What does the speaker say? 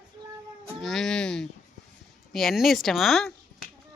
ఇవన్నీ ఇష్టమా?